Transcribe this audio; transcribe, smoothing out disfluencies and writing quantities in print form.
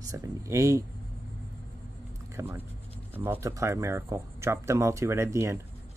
78. Come on. A multiplier miracle. Drop the multi right at the end.